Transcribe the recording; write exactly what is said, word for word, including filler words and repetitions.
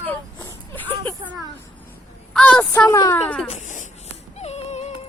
Al sana. Al sana.